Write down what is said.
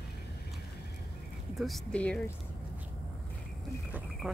Those deers. Across.